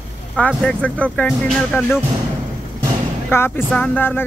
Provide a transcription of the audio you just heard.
आप देख सकते हो कंटेनर का लुक काफ़ी शानदार लग।